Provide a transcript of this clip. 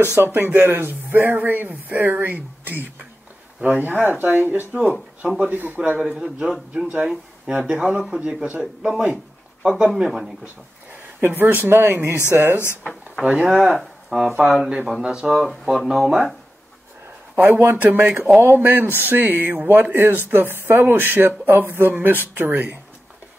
Something that is very, very deep. र यहाँ चाहिँ यस्तो सम्पत्तिको कुरा गरेको छ, जुन चाहिँ यहाँ देखाउन खोजिएको छ, एकदमै अगम्य भनेको छ। In verse 9, he says, र यहाँ पावलले भन्दछ पद 9मा, "I want to make all men see what is the fellowship of the mystery."